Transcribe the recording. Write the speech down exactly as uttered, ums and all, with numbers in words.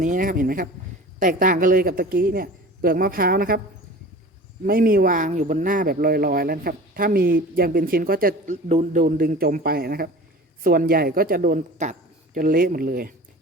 นี้นะครับเห็นไหมครับ แตกต่างกันเลยกับตะกี้เนี่ยเปลือกมะพร้าวนะครับ ไม่มีวางอยู่บนหน้าแบบลอยๆแล้วนะครับ ถ้ามียังเป็นชิ้นก็จะโดนโดนดึงจมไปนะครับ ส่วนใหญ่ก็จะโดนกัดจนเละหมดเลย